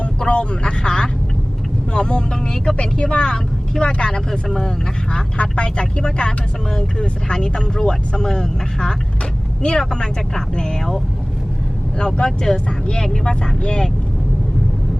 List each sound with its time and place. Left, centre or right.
0.3 s speech: left
4.3 s speech: centre
5.4 s speech: left
12.2 s speech: centre